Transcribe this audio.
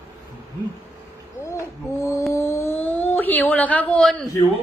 โอ้โหหิวเหรอคะคุณ หิว.